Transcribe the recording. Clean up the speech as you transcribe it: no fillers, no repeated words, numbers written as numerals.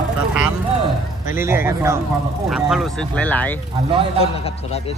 สอบถามไปเรื่อยๆครับพี่น้อง ถามความรู้สึกหลายๆ คนนะครับ สำหรับ